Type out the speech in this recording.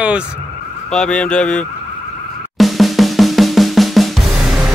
Goes. Bye, BMW.